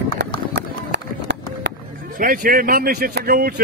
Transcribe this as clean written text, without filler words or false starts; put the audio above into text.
Słuchajcie, mamy się czego uczyć.